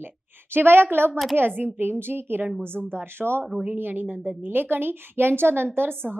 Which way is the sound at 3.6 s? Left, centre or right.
Right.